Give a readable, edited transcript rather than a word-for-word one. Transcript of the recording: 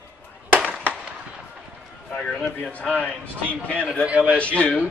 Tiger Olympians Hines, Team Canada, LSU.